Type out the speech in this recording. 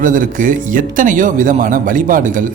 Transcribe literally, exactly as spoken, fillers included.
சொல்றதற்கு எத்தனையோ விதமான வழிபாடுகள்.